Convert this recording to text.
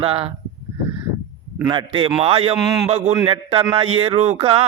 నట్టె మాయంబగు నెట్టన ఎరుక.